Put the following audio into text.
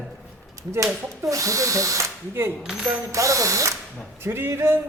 이제 속도 조절이 이게 2단이 빠르거든요. 네. 드릴은.